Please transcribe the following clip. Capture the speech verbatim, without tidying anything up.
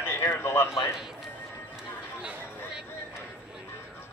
Here in the left lane.